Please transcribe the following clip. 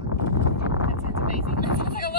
That sounds amazing. That sounds like a lot.